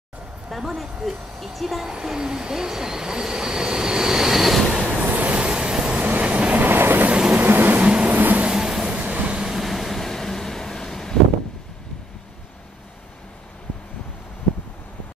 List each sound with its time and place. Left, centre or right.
0.5 s a woman's voice: centre
2.0 s train: centre
5.1 s vehicle: right
5.4 s train: right
5.9 s train: right
6.6 s vehicle: right
7.1 s vehicle: right
7.3 s vehicle: right
7.8 s vehicle: right
8.1 s vehicle: right
8.5 s vehicle: centre
9.0 s train: right
9.3 s vehicle: centre
9.6 s vehicle: centre